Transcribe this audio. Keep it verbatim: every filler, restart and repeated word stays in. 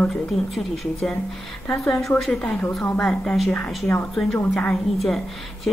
有决定具体时间。他虽然说是带头操办，但是还是要尊重家人意见。其。